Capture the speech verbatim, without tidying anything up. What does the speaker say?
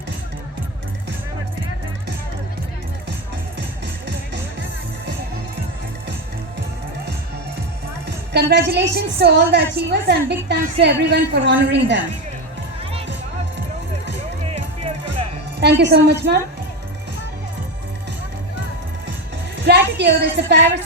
Congratulations to all the achievers and big thanks to everyone for honoring them. Thank you so much, ma'am. Gratitude is the fairest.